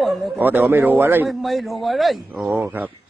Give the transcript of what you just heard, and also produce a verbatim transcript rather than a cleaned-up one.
อ๋อแต่ว่าไม่รู้ว่าอะไร ไม่ไม่รู้ว่าอะไร อ๋อครับ